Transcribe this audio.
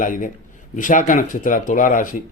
ಆಗಿದೆ. ವಿಶಾಖ ನಕ್ಷತ್ರ, ತುಲಾರಾಶಿ.